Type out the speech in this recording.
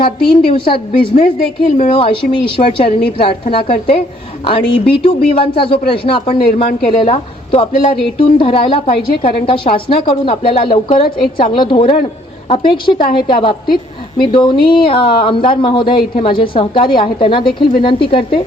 ह्या 3 दिवसात बिझनेस देखील मिळो अशी मी ईश्वरचरणी प्रार्थना करते. आणि B2 B1चा जो प्रश्न आपण निर्माण केलेला तो आपल्याला रेटून धरायला पाहिजे, कारण का शासनाकडून आपल्याला लवकरच एक चांगलं धोरण अपेक्षित आहे. त्या बाबतीत मी दोन्ही आमदार महोदय इथे माझे सहकारी आहेत, त्यांना देखील विनंती करते.